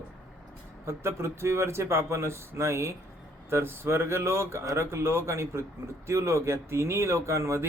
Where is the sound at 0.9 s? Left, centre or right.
Right.